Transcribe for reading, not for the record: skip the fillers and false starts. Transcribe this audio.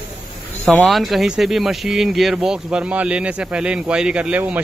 सामान कहीं से भी machine, gear box, Burma लेने से पहले इंक्वायरी कर ले वो।